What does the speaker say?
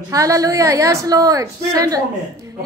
Hallelujah. Yes, Lord. Spirit of torment.